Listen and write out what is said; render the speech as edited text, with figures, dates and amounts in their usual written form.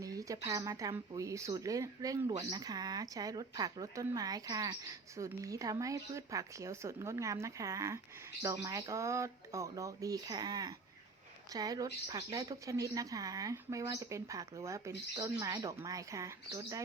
นี้จะพามาทำปุ๋ยสูตรเร่งด่วนนะคะ ใช้รดผักรดต้นไม้ค่ะ สูตรนี้ทำให้พืชผักเขียวสดงดงามนะคะ ดอกไม้ก็ออกดอกดีค่ะ ใช้รดผักได้ทุกชนิดนะคะ ไม่ว่าจะเป็นผักหรือว่าเป็นต้นไม้ดอกไม้ค่ะรดได้